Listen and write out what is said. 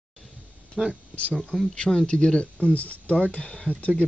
Alright, so I'm trying to get it unstuck. I took it